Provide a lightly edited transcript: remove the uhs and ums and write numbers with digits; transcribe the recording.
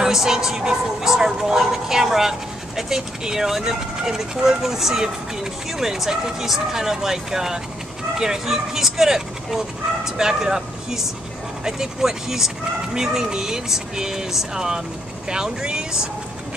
I was saying to you before we started rolling the camera, I think, you know, in the equivalency of in humans, I think he's kind of like, you know, he's gonna, well, to back it up, I think what he's really needs is boundaries.